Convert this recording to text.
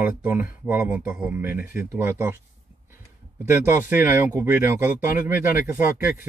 Tuonne valvontahommiin, niin siinä tulee taas. Mä teen taas siinä jonkun videon. Katsotaan nyt, mitä ne saa keksiä.